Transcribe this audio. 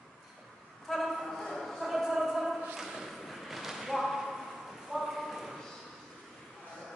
Tunnel, tunnel, tunnel, tunnel. Walk, walk.